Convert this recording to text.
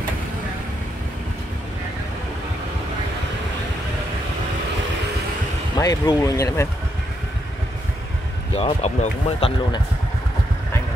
Máy em ru luôn nha em ha. Vỏ bọng đồ cũng mới toanh luôn nè.